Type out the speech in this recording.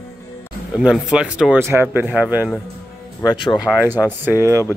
And then Flex stores have been having retro highs on sale, but